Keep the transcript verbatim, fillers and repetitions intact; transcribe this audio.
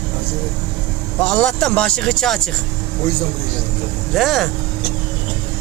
Allah'tan başı kıçı açık. O yüzden buraya geldim zaten. Değil mi?